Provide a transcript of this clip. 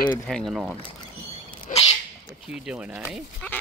Rube hanging on. What you doing, eh?